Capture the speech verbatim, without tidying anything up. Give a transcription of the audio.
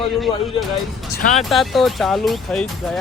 વાવાઝોડું આવ્યું છે ગાઈસ. છાંટા તો ચાલુ થઈ જ ગયા.